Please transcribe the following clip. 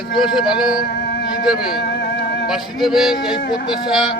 আজকেও সে ভালো দেবে, বাসি দেবে, এই প্রত্যাশা।